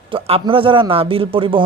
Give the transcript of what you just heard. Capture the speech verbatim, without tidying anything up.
তো আপনারা যারা নাবিল পরিবহন।